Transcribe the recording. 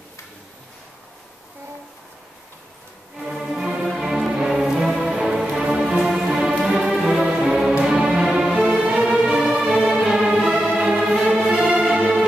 (no speech)